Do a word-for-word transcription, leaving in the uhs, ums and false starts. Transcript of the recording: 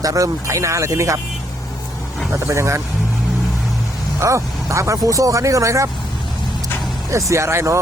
จะเริ่มไถนาเลยทีนี้ครับ น่าจะเป็นอย่างนั้น เอาตามกันฟูโซ่คันนี้กันหน่อยครับ เอ๊ะเสียอะไรเนาะ